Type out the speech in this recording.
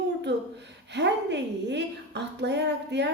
Hendeyi atlayarak diğer